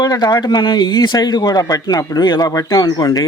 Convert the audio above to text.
కూడా డాట్ మనం ఈ సైడ్ కూడా పట్టినప్పుడు ఇలా పట్టాం అనుకోండి.